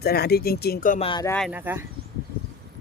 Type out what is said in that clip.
สถานที่จริง ๆ ก็มาได้นะคะ